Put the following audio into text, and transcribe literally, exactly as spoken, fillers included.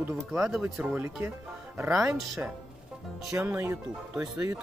Буду выкладывать ролики раньше, чем на YouTube. То есть на YouTube.